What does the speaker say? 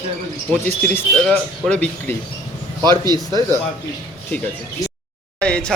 25-30 টাকা করে বিক্রি পার পিস, তাই তো? ঠিক আছে। এছাড়া।